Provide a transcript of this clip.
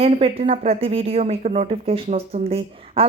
నేను పెట్టిన ప్రతి వీడియో మీకు నోటిఫికేషన్ వస్తుంది.